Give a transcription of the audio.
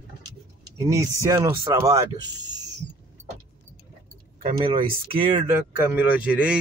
Iniciando os trabalhos. Camelo à esquerda, camelo à direita.